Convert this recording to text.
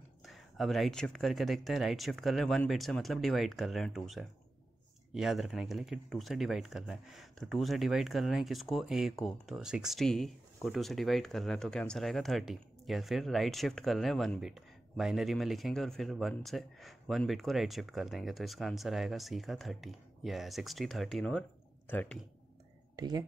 अब right shift करके देखते हैं। राइट शिफ्ट कर रहे हैं 1 बिट से, मतलब डिवाइड कर रहे हैं 2 से, याद रखने के लिए कि 2 से डिवाइड कर रहे हैं। तो 2 से डिवाइड कर रहे हैं किसको, ए को, तो 60 को 2 से डिवाइड कर रहे हैं तो क्या आंसर आएगा 30। या फिर राइट शिफ्ट कर रहे हैं 1 बिट, बाइनरी में लिखेंगे और फिर 1 से 1 बिट को राइट शिफ्ट कर देंगे, तो इसका आंसर आएगा सी का 30, यह है 60, 13 और 30, ठीक है।